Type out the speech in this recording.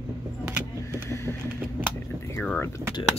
And here are the discs.